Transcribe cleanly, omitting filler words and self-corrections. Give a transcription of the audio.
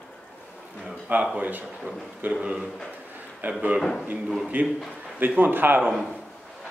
Pápa, és akkor körülbelül ebből indul ki. De itt mond három